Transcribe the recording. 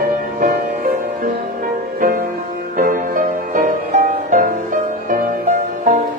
(no speech)